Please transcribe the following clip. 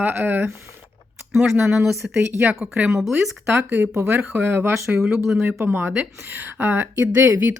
Можна наносити як окремо блиск, так і поверх вашої улюбленої помади. Іде від